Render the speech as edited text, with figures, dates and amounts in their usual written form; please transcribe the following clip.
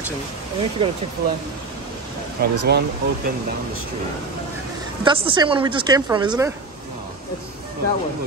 I think we should go to Chick-fil-A. Oh, there's one open down the street. That's the same one we just came from, isn't it? No. It's that one.